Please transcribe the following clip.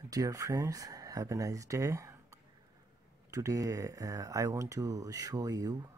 Dear friends, have a nice day. Today I want to show you